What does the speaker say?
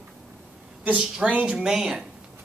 This strange man.